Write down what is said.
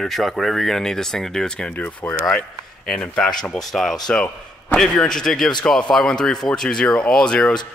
Truck, whatever you're gonna need this thing to do, it's gonna do it for you, all right? And in fashionable style. So if you're interested, give us a call at 513-420 all zeros.